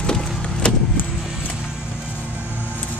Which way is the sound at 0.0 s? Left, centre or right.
Centre.